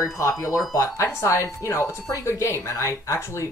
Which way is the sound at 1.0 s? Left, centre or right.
Left.